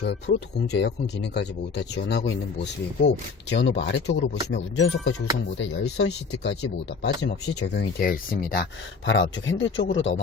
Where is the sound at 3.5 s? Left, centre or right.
Left.